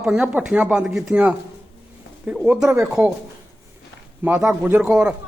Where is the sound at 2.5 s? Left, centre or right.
Centre.